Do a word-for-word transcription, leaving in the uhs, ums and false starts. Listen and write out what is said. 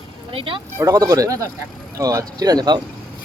আর এটা? ওটা কত করে? ও আচ্ছা, ঠিক আছে, খাও।